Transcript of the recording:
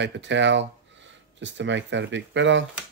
Paper towel just to make that a bit better.